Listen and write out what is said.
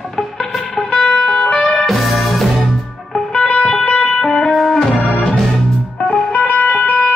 (no speech)